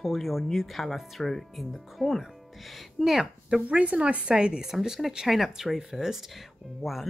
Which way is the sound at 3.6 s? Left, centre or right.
Right.